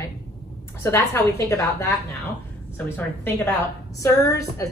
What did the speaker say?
So that's how we think about that now. So we sort of think about CIRS as